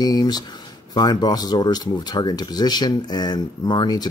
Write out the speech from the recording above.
Teams. Find boss's orders to move target into position, and Marnie to